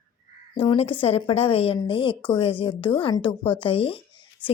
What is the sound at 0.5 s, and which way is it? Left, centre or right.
A woman's voice, left.